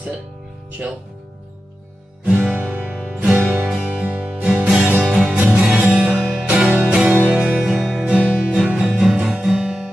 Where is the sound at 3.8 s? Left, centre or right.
Right.